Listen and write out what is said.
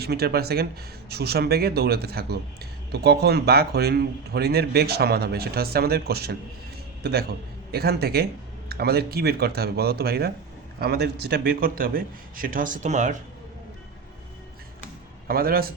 Metre per second সুষম বেগে দৌড়াতে থাকলো। তো কখন বাঘ হরিণের বেগ সমান হবে, সেটা হচ্ছে আমাদের কোশ্চেন। তো দেখো, এখান থেকে আমাদের কি বের করতে হবে বলো তো ভাইরা? আমাদের যেটা বের করতে হবে সেটা হচ্ছে তোমার, আমাদের হচ্ছে।